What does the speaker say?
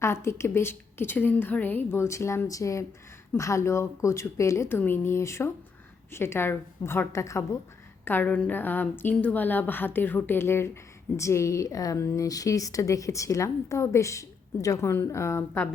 আতিককে বেশ কিছুদিন ধরেই বলছিলাম যে ভালো কচু পেলে তুমি নিয়ে এসো, সেটার ভর্তা খাবো। কারণ ইন্দুবালা ভাতের হোটেলের যেই সিরিজটা দেখেছিলাম, তাও বেশ যখন।